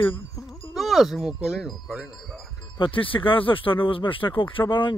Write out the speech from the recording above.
Dolazim u okolinu, Pa ti si gazda, što ne uzmeš nekog čobana?